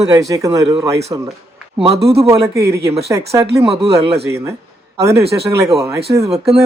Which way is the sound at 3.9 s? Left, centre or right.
Right.